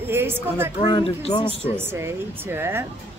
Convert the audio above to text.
It's got that creamy consistency to it.